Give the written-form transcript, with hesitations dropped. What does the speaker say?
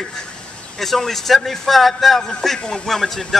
It's only 75,000 people in Wilmington,